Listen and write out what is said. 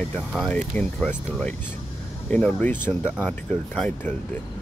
High interest rates. In a recent article titled